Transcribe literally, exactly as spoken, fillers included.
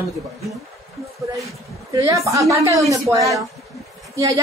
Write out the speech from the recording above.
Metido por aquí, ¿no? No, por ahí. Pero ya aparca donde pueda. Y allá.